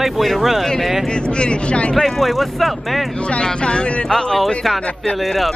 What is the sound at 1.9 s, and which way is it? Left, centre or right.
Speech, centre.